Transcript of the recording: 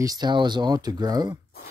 These towers are to grow.